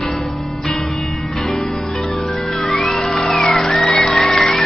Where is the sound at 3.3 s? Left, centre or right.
Centre.